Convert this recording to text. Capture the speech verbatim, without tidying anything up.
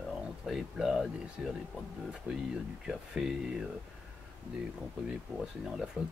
Entrée, plat, dessert, des pâtes de fruits, du café, euh, des comprimés pour assainir la flotte.